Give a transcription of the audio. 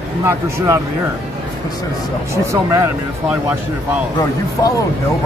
Knocked her shit out of the air. She's so mad at me. That's probably why she didn't follow. Bro, you follow nobody.